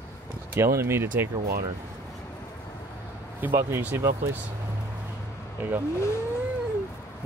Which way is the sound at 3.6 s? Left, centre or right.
Right.